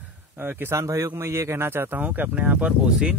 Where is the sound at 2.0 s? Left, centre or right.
Right.